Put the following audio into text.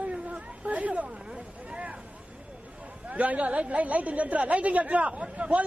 இங்க light light இங்க எடுத்துடா, light இங்க எடுத்துடா. போதும்.